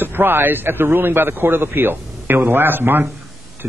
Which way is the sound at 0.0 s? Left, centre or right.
Right.